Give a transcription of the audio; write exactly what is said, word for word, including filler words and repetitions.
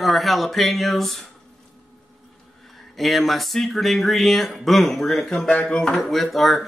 Our jalapenos and my secret ingredient, boom, we're gonna come back over it with our